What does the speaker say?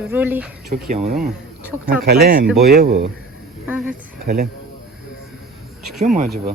Roli. Çok iyi ama, değil mi? Ha, Çok tatlı aşkım. kalem, boya bu. Evet. Kalem. Çıkıyor mu acaba?